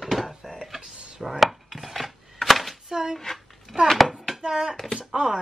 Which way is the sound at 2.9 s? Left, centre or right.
Right.